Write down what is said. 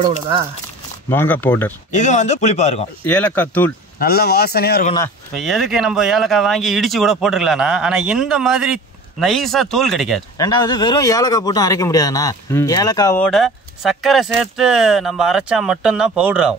மாங்காய் பவுடர். இது வந்து புளிப்பா இருக்கும். ஏலக்காய் தூள் நல்ல வாசனையா இருக்கும்ண்ணா. இப்போ எதுக்கு நம்ம ஏலக்காய் வாங்கி இடிச்சு கூட போட்டுக்கலாம்ண்ணா, ஆனால் இந்த மாதிரி நைஸாக தூள் கிடைக்காது. ரெண்டாவது வெறும் ஏலக்காய் போட்டும் அரைக்க முடியாதுண்ணா. ஏலக்காவோட சர்க்கரை சேர்த்து நம்ம அரைச்சா மட்டும்தான் பவுடர் ஆகும்.